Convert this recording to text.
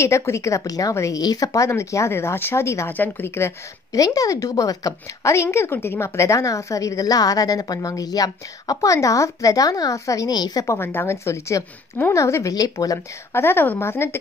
எதை குறிக்குது அப்படின்னா, அவர் ஏசப்பா நம்மளுக்கு யாரு? ராஜாதி ராஜான்னு குறிக்கிற. ரெண்டாவது தூபவர்க்கம், அது எங்க இருக்கும் தெரியுமா? பிரதான ஆசாரியர்கள்லாம் ஆராதனை பண்ணுவாங்க இல்லையா? அப்போ அந்த பிரதான ஆசாரியனை ஏசப்பா வந்தாங்கன்னு சொல்லிச்சு. மூணாவது வெள்ளை போலம், அதாவது அவர் மரணத்துக்கு.